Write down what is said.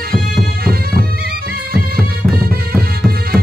(no speech)